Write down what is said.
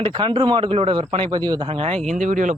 ரெண்டு கன்று மாடுகளோட விற்பனை பதிவு தாங்க இந்த வீடியோவில்.